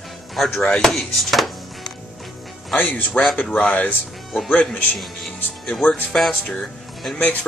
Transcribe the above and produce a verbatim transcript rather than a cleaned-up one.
Our dry yeast. I use Rapid Rise or bread machine yeast. It works faster and makes for